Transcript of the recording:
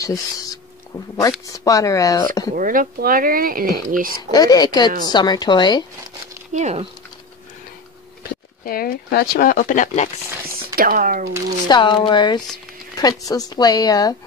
Just squirts water out. Squirt up water in it, and then you squirt It'd be a good summer toy. Yeah. Put it there. What you want to open up next? Star Wars. Star Wars. Princess Leia.